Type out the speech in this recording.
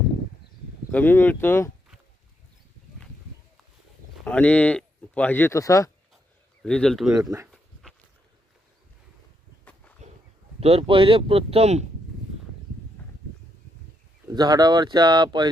कमी मिळतं आणि पाहिजे तसा रिझल्ट मिळत नाही. तर पहिले प्रथम झाडावरच्या.